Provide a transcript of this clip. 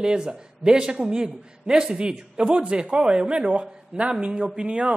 Beleza, deixa comigo. Nesse vídeo eu vou dizer qual é o melhor na minha opinião.